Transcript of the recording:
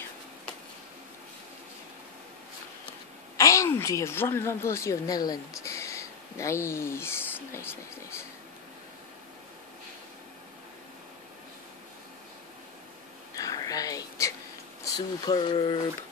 And we have Robin van Persie of Netherlands. Nice, nice, nice, nice. Alright. Superb.